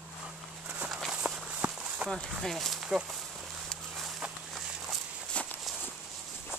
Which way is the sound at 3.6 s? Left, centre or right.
Centre.